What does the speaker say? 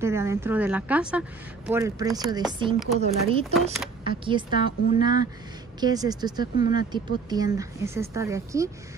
De adentro de la casa por el precio de 5 dolaritos. Aquí está una, ¿qué es esto? Esta es como una tipo tienda, es esta de aquí.